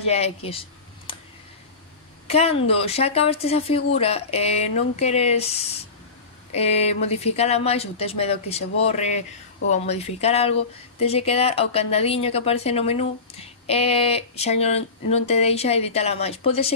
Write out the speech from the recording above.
A X. Cando xa acabaste esa figura e non queres modificala máis ou tes medo que se borre ou a modificar algo, tes que dar ao candadiño que aparece no menú e xa non te deixa editala máis. Pódese.